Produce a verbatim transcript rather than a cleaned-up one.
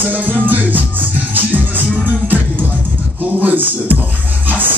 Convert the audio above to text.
Seven digits. She has hurt in pain like, who is it? I